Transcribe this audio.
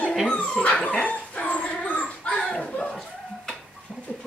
Ansigt, ikke? Det var godt.